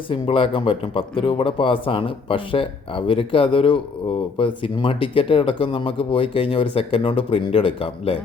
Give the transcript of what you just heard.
സിമ്പിളാക്കാൻ പറ്റും. 10 രൂപയുടെ പാസ്സാണ്. പക്ഷേ അവർക്ക് അതൊരു ഇപ്പോൾ സിനിമ ടിക്കറ്റ് അടക്കം നമുക്ക് പോയി കഴിഞ്ഞാൽ ഒരു സെക്കൻഡ് കൊണ്ട് പ്രിന്റ് എടുക്കാം അല്ലേ?